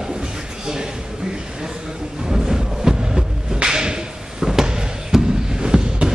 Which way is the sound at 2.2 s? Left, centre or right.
Centre.